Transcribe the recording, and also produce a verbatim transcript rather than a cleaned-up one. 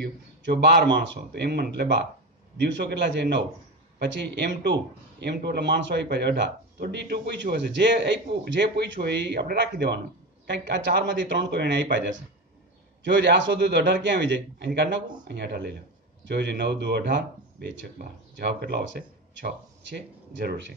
ગયું. જો બાર માણસો તો એમ વન એટલે બાર, દિવસો કેટલા છે નવ, પછી એમ two, M two એટલે માણસો આપ્યા છે અઢાર, તો ડી ટુ પૂછ્યું હશે, જે આપ્યું જે પૂછ્યું એ આપણે રાખી દેવાનું. કંઈક આ ચારમાંથી ત્રણ તો એણે આપ્યા જ હશે. જો આ શોધું તો અઢાર ક્યાં આવી જાય? અહીં કાઢી નાખું, અહીંયા અઢાર લઈ લો. જોજો નવ દુ અઢાર, બે છ બાર, જવાબ કેટલો આવશે? છ છે, જરૂર છે.